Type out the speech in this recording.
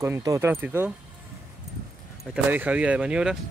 Con todo traste y todo. Ahí está la vieja vía de maniobras.